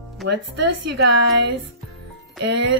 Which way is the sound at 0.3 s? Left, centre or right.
Right.